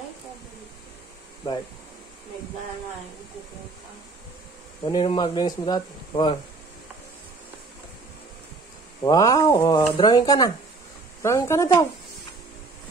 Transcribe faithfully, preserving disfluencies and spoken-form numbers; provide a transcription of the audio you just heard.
Bye. Nagnana yung kukuta. Ano yung maglinis mo dati? Wow. Wow! Oh, drawing ka na. Drawing ka na daw.